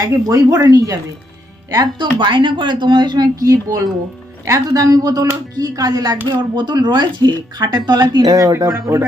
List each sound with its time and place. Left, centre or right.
0.0 s speech: right
1.8 s speech: right
8.5 s speech: right